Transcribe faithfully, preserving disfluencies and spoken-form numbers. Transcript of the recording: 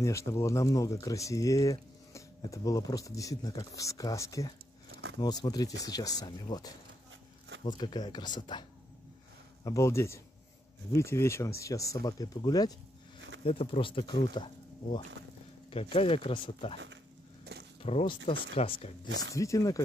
Конечно, было намного красивее. Это было просто действительно как в сказке. Но вот смотрите сейчас сами. Вот. Вот какая красота. Обалдеть. Выйти вечером сейчас с собакой погулять. Это просто круто. О, какая красота. Просто сказка. Действительно, как